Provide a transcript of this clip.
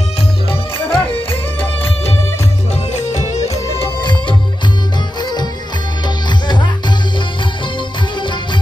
(no speech)